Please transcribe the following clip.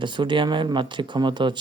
সোডিয়ামের মাত্রিক ক্ষমতা হচ্ছে।